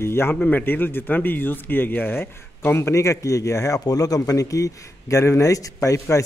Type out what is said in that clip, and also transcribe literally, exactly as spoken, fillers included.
यहाँ पे मटेरियल जितना भी यूज़ किया गया है कंपनी का किया गया है। अपोलो कंपनी की गैल्वेनाइज्ड पाइप का।